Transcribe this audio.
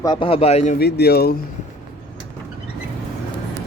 Papahabain yung video.